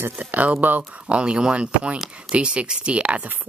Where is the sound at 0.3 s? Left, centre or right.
Right.